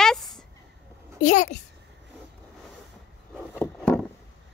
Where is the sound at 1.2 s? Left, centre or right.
Left.